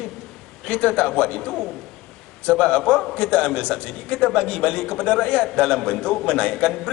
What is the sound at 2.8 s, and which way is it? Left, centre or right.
Speech, centre.